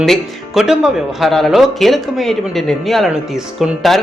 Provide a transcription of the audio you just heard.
కుటుంబ వ్యవహారాలలో కీలకమైనటువంటి నిర్ణయాలను తీసుకుంటారు.